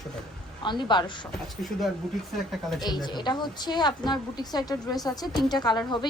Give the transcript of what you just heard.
Only 1200। আজকে শুধু আর বুটিক্সের একটা কালেকশন। এই যে এটা হচ্ছে আপনার বুটিক্সের একটা ড্রেস আছে, তিনটা কালার হবে।